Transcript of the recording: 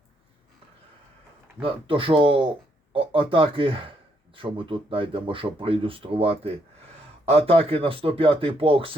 То що атаки, що ми тут знайдемо, щоб проілюструвати? Атаки на 105-й полк.